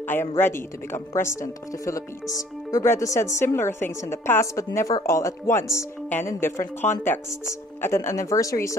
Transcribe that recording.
I am ready to become president of the Philippines." Robredo said similar things in the past, but never all at once and in different contexts. At an anniversary